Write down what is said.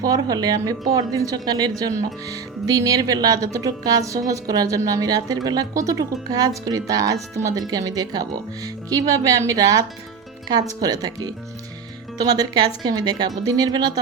পর হলে আমি পরদিন সকালের জন্য দিনের বেলা যতটুকু কাজ সহজ করার জন্য আমি রাতের বেলা কতটুকু কাজ করি তা আজ তোমাদেরকে আমি দেখাবো। কিভাবে আমি রাত কাজ করে থাকি তোমাদেরকে আজকে আমি দেখাবো। দিনের বেলা তো।